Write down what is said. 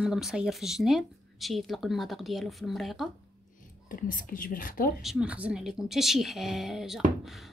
مصير في الجناب باش يطلق المذاق ديالو في المريقه. درنا سكينجبير خضر باش ما نخزن عليكم حتى شي حاجة.